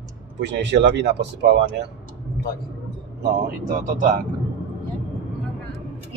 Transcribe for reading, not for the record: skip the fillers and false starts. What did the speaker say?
Później się lawina posypała, nie? Tak. No i to tak.